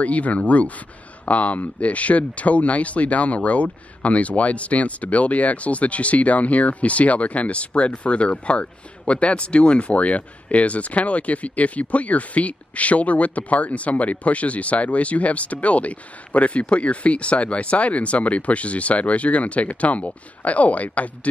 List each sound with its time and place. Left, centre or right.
0.0 s speech: left